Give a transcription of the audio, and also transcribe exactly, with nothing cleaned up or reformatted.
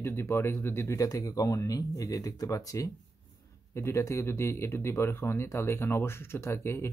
To the power x যদি দুইটা থেকে কমন নিই, এই যে দেখতে পাচ্ছি, এই দুইটা থেকে যদি a to the power x common নিই, তাহলে এখানে অবশিষ্ট থাকে।